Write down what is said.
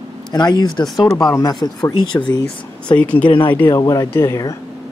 And I used the soda bottle method for each of these so you can get an idea of what I did here.